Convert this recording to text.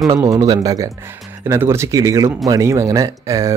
തോന്നുന്നു ഇത് ഉണ്ടാക്കാൻ. ഇതിനകത്ത് കുറച്ച് കിളികളും മണിയും അങ്ങനെ.